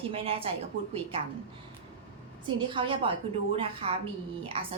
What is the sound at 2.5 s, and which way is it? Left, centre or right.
A woman's voice, centre.